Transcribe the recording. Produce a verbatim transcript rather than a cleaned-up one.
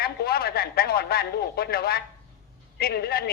ามผัวว่าซั่นไปฮอดบ้านลูกเพิ่นน่ะว่า สิ้นเดือน